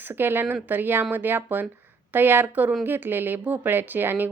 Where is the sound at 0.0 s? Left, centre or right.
Right.